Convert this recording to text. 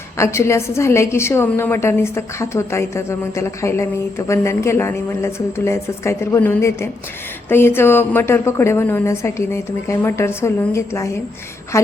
Actually असं झालं आहे की शिवमनं मटर नुसतं खात होता इथं, तर मग त्याला खायला मी इथं बंधन केलं आणि म्हणलं चल तुला याचंच काहीतरी बनवून देते. तर ह्याचं मटर पकोडे बनवण्यासाठी नाही तुम्ही काय मटर सोलून घेतला आहे. हा.